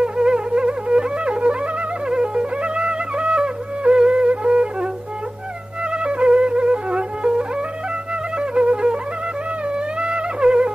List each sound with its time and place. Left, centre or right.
0.0 s music: right
5.9 s music: right
9.9 s music: right